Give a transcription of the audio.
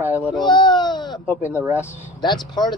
Try a little, hoping the rest. That's part of